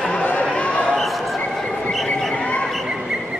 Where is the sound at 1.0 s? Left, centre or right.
Centre.